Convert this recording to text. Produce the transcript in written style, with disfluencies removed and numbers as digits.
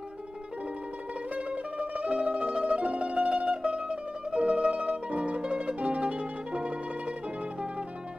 (no speech)